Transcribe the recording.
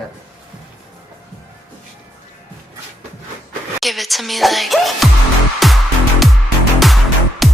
Give it to me like.